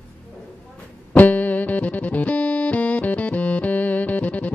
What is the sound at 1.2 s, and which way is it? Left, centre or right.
Music, left.